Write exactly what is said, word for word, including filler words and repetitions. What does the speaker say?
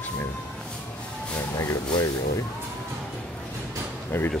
Me in a negative way, really. Maybe just.